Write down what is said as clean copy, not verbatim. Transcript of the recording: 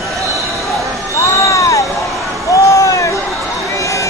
5, 4, 3.